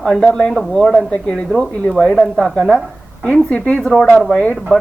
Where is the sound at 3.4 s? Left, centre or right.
Centre.